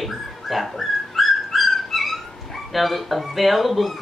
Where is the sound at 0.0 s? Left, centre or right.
Centre.